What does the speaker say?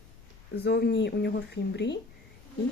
Зовні у нього фімбрії. І